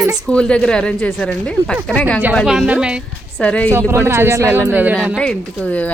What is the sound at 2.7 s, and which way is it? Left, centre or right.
Speech, centre.